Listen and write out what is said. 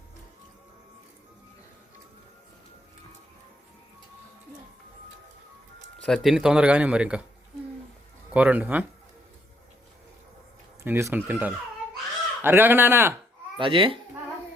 సరే తిని తొందరగానే మరి ఇంకా కూరండు. నేను తీసుకుని తింటాను. అరగాక నానా రాజీ.